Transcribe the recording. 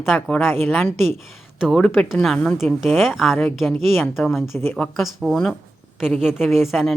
అంతా కూడా ఇలాంటి తోడు పెట్టిన అన్నం తింటే ఆరోగ్యానికి ఎంతో మంచిది. ఒక్క స్పూను పెరుగైతే వేసానండి.